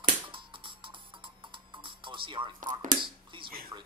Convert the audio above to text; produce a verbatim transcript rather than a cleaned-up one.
O C R in progress. Please wait for it.